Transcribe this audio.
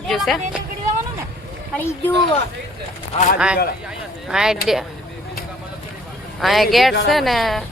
ગયું છે. આ ગેટ છે ને.